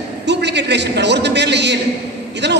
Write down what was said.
Duplicate ration card, ஒருத்தன் பேர்ல 7. இதெல்லாம்.